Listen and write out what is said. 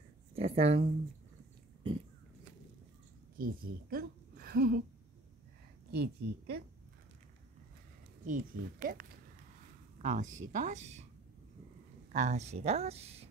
じゃさん。キジくん。キジくん。キジくん。ゴシゴシ。ゴシゴシ。